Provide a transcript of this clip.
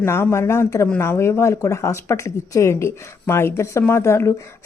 నా మరణానంతరం నా అవయవాలు కూడా హాస్పిటల్కి ఇచ్చేయండి. మా ఇద్దరు సమాధాలు.